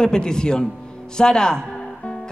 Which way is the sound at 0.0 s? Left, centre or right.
Centre.